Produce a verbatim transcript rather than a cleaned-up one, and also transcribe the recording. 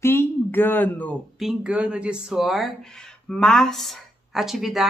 Pingando, pingando de suor, mas atividade.